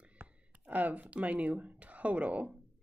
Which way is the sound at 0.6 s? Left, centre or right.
Right.